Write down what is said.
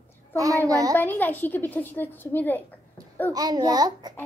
For my one bunny that she could pretend she listens to music. Ooh, and yeah. Look.